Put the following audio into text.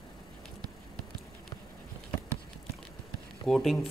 Quoting.